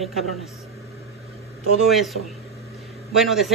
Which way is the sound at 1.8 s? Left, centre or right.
Centre.